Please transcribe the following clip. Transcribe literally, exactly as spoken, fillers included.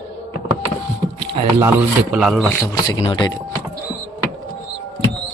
আরে লালুর দেখবো, লালুর বাচ্চা ফুটছে কিনা ওটাই দেখবো।